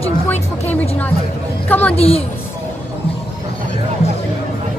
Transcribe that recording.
Points for Cambridge United. Come on, the U's.